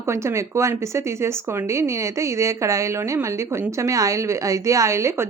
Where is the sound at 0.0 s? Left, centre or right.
Right.